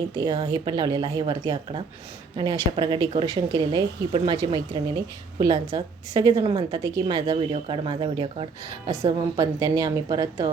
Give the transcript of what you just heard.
ते हे पण लावलेलं आहे वरती आकडा आणि अशा प्रकारे डेकोरेशन केलेलं आहे. ही पण माझी मैत्रिणीने फुलांचं. सगळेजण म्हणतात आहे की माझा व्हिडिओ काढ, माझा व्हिडिओ काढ असं. मग पण त्यांनी आम्ही परत.